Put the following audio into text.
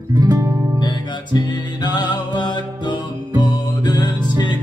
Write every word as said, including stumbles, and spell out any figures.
내가 지나왔던 모든 시간.